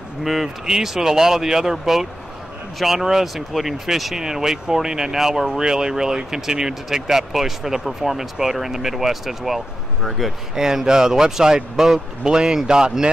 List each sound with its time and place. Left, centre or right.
0.2 s speech: centre
10.5 s speech: centre